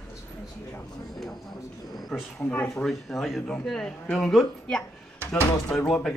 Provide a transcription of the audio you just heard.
Chris, I'm the referee. How are you doing? Good. Feeling good? Yeah. Got a nice day right back.